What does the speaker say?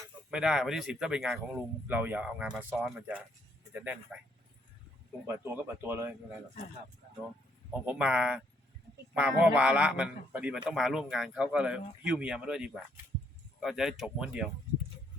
ไม่ได้วันที่10ถ้าเป็นงานของลุงเราอย่าเอางานมาซ้อนมันจะแน่นไป ลุงเปิดตัวก็เปิดตัวเลยไม่เป็นไรหรอก เนาะของผมมา เพราะวาระมันพอดีมันต้องมาร่วมงานเขาก็เลยหิ้วเมียมาด้วยดีกว่า ก็จะได้จบม้วนเดียว